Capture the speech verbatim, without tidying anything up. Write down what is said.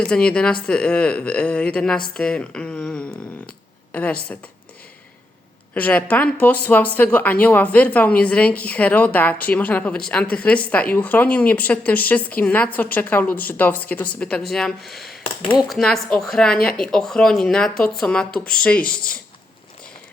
Stwierdzenie jedenasty, jedenasty werset. Że Pan posłał swego anioła, wyrwał mnie z ręki Heroda, czyli można powiedzieć antychrysta, i uchronił mnie przed tym wszystkim, na co czekał lud żydowski. To sobie tak wzięłam. Bóg nas ochrania i ochroni na to, co ma tu przyjść.